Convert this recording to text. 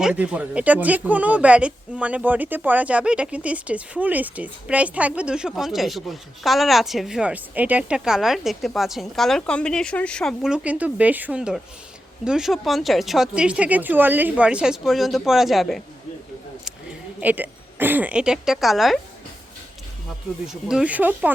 এটা যে কোনো মানে বডিতে পরা যাবে। এটা কিন্তু স্টিচ, ফুল স্টিচ। প্রাইস থাকবে 250। কালার আছে ভিউয়ার্স, এটা একটা কালার দেখতে পাচ্ছেন। কালার কম্বিনেশন সবগুলো কিন্তু বেশ সুন্দর। 250, 36 থেকে 44 বডি সাইজ পর্যন্ত পরা যাবে। এটা একটা কালার। মাত্র 250।